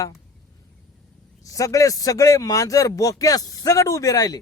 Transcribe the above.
सगळे सगळे मांजर बोक्या सगट उभे राहिले.